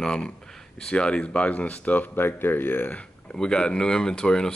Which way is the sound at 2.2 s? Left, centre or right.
Left.